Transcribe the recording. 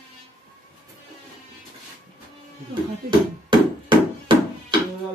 (no speech)